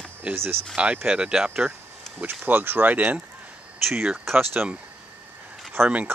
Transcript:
Is this iPad adapter, which plugs right in to your custom Harman.